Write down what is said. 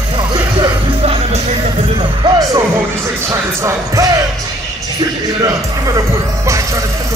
So holy, say Chinatown. Hey! Stick it up. Give it a put. But I trying to stick.